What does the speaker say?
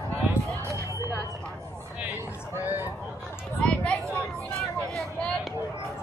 Hey, base runner, we need one here, okay?